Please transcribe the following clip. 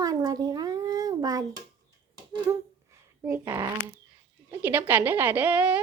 อนวันนี้อ้าวบาน นี่ค่ะ มากินน้ำกันเด้อค่ะเด้อ